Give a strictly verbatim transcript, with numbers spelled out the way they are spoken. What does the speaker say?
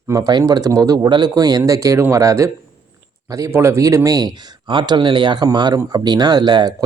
நம்ம பயன்படுத்தும் போது உடலுக்கும் எந்த கேடும் வராது. அதே போல் வீடுமே ஆற்றல் நிலையாக மாறும் அப்படின்னா அதில்.